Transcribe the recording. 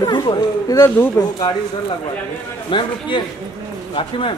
इधर धूप है। गाड़ी उधर लगवा दीजिए। मैम रुकिए, राखी मैम।